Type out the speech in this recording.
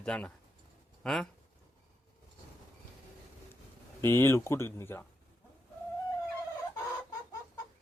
தானே? ஆ, அப்படியே லுக் விட்டுக்கிட்டு நிற்கிறான்.